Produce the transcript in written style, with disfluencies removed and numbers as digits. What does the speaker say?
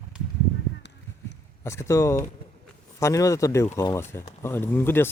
আজকে তো পানির মাঝে তো ঢেউ কম আছে।